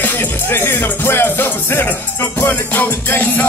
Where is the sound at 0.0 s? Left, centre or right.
Left.